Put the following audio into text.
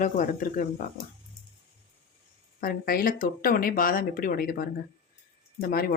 அளவுக்கு வறுத்துருக்கு அப்படின்னு பார்க்கலாம். பாருங்கள், கையில் தொட்ட உடனே பாதாம் எப்படி உடையுது பாருங்கள். இந்த மாதிரி.